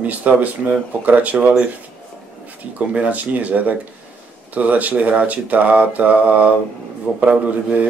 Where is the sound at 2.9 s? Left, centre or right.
Right.